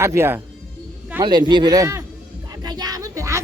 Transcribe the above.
อัดเพีย มาเล่นพี่พี่เด้อ กะยามันไปอัด